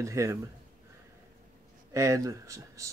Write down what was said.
Him. And